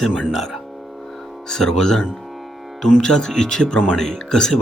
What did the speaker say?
म्हणणार? सर्वजण तुमच्याच इच्छेप्रमाणे कसे?